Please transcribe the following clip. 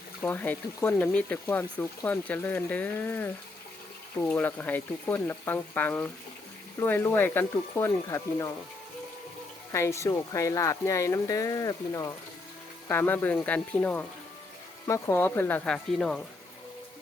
ขอให้ทุกคนนะมีแต่ความสุขความเจริญเด้อ ปู่แล้วก็ให้ทุกคนนะปังๆ รวยๆกันทุกคนค่ะพี่น้อง ให้โชคให้ลาภใหญ่น้ำเด้อพี่น้อง ปามาเบิงกันพี่น้อง มาขอเพิ่นล่ะค่ะ พี่น้อง